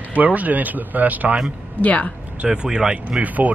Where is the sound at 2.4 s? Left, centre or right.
Centre.